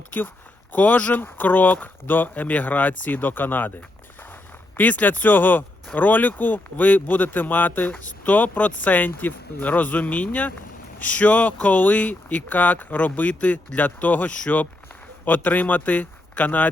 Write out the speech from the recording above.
Кожен крок до еміграції до Канади. Після цього ролику ви будете мати 100% розуміння, що, коли і як робити для того, щоб отримати канадський.